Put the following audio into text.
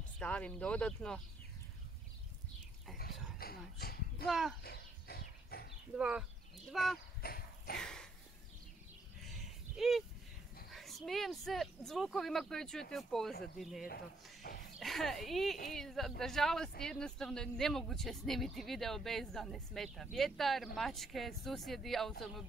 Stavim dodatno. Eto, znači 2, 2, 2. I smijem se zvukovima koje čujete u pozadini, eto. I nažalost jednostavno je nemoguće snimiti video bez da ne smeta vjetar, mačke, susjedi, automobili.